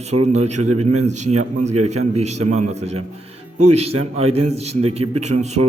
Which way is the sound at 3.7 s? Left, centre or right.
Right.